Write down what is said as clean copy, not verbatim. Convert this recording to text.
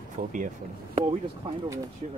Phobia for them. Well, we just climbed over that shit.